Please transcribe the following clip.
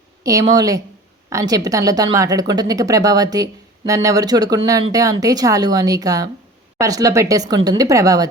ఏమోలే అని చెప్పి తనలో తను మాట్లాడుకుంటుంది ఇక ప్రభావతి. నన్ను ఎవరు చూడకుండా అంటే అంతే చాలు అని ఇక పర్సులో పెట్టేసుకుంటుంది ప్రభావతి.